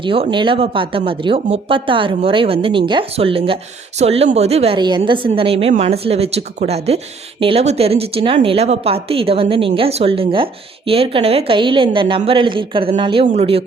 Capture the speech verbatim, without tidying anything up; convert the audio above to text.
நிலவை பார்த்த மாதிரியோ முப்பத்தாறு முறை வந்து நீங்கள் சொல்லுங்கள். சொல்லும்போது வேறு எந்த சிந்தனையுமே மனசில் வச்சுக்க கூடாது. நிலவு தெரிஞ்சிச்சுன்னா நிலவை பார்த்து இதை வந்து நீங்கள் சொல்லுங்கள். ஏற்கனவே கையில் இந்த நம்பர் எழுதியிருக்கிறதுனாலே உங்களுடைய